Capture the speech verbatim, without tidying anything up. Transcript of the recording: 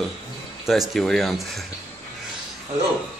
Тайский вариант. Hello.